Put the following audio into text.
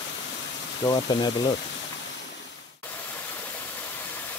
Go up and have a look.